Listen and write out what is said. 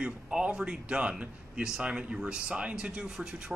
You've already done the assignment you were assigned to do for tutorial.